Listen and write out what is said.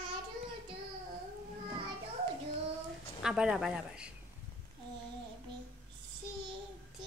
আবার আবার আবার। A B C.